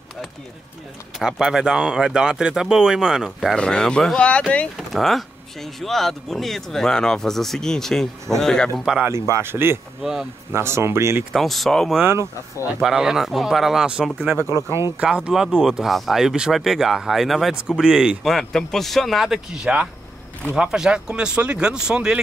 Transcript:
Aqui. Rapaz, vai dar uma treta boa, hein, mano? Caramba. Enjoado, hein? Hã? Enjoado, bonito, velho. Mano, ó, vou fazer o seguinte, hein? Vamos pegar, vamos parar ali embaixo ali. Vamos. Na sombrinha ali que tá um sol, mano. Tá foda. Vamos parar lá na sombra que nós vai colocar um carro do lado do outro, Rafa. Aí o bicho vai pegar. Aí nós vai descobrir aí. Mano, estamos posicionados aqui já. E o Rafa já começou ligando o som dele.